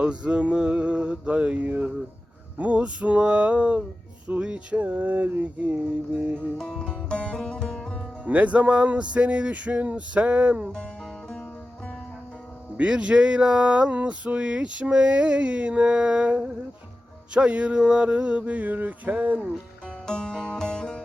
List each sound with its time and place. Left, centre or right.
0.0 s music: right
6.6 s music: centre
8.2 s music: right
12.7 s music: right
20.1 s music: centre